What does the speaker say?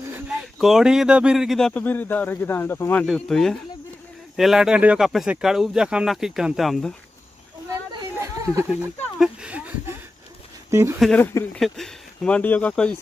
Kodi do birid kida pe, birid da re kida ando pe mandi utuye. Ela endo yoka pe sekad ub jakam naki kante am do. 3 baje re birid ke mandi yoka ko.